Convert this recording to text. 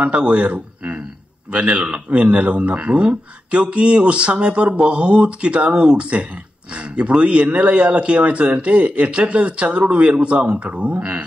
పంట కోయరు. వెన్నెల ఉన్నప్పుడు. వెన్నెల ఉన్నప్పుడు, క్యోంకి ఉస్ సమయ పర్ బహుత్ కీటాణు ఉठते हैं. ఇప్పుడు ఈ ఎన్నెల యాలకి ఏమవుతుందంటే ఎట్లెట్ల చంద్రుడు పెరుగుతూ ఉంటాడు.